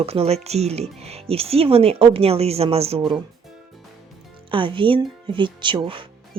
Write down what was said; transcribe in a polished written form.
Вигукнула Тіллі, і всі вони обняли Замазуру. А він відчув.